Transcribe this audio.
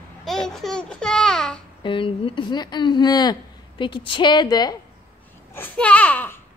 Ü, Peki Ç de? S.